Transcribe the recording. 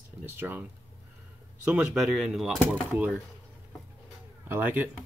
And it's strong. So much better and a lot more cooler. I like it.